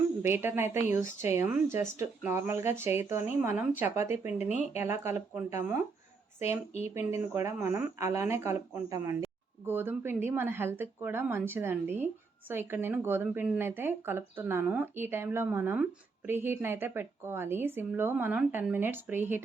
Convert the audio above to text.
బీటర్ని అయితే యూస్ చేయం. జస్ట్ నార్మల్గా చేయితోని మనం చపాతీ పిండిని ఎలా కలుపుకుంటామో సేమ్ ఈ పిండిని కూడా మనం అలానే కలుపుకుంటామండి. గోధుమ పిండి మన హెల్త్కి కూడా మంచిదండి. సో ఇక్కడ నేను గోధుమ పిండిని అయితే కలుపుతున్నాను. ఈ టైంలో మనం ప్రీ హీట్ని అయితే పెట్టుకోవాలి. సిమ్లో మనం 10 minutes pre heat.